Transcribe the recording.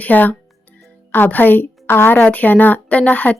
ಅಭಯ್ ಆರಾಧ್ಯನ ತನ್ನ.